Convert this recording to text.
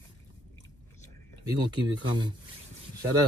We gonna keep it coming. Shut up.